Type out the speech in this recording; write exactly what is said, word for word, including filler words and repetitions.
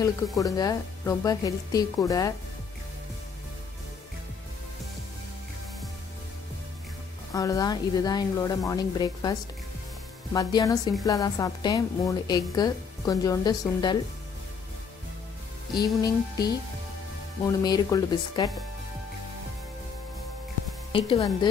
குழந்தைங்களுக்கு கொடுங்க, ரொம்ப ஹெல்த்தி கூட. அவ்வளோதான், இதுதான் எங்களோட மார்னிங் பிரேக்ஃபாஸ்ட். மத்தியானம் சிம்பிளாக தான் சாப்பிட்டேன். மூணு எக்கு, கொஞ்சோண்டு சுண்டல். ஈவினிங் டீ, மூணு marigold biscuit. Night வந்து.